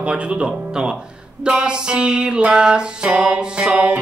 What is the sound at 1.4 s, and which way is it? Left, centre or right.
Music, centre.